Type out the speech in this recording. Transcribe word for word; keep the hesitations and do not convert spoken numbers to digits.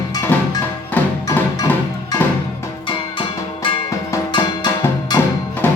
(no speech)